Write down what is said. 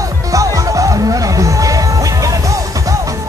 Ariara.